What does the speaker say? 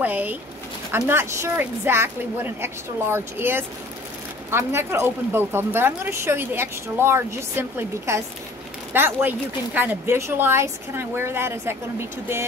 Way. I'm not sure exactly what an extra large is. I'm not going to open both of them, but I'm going to show you the extra large just simply because that way you can kind of visualize, can I wear that? Is that going to be too big?